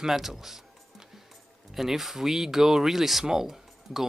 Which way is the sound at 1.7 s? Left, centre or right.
Centre.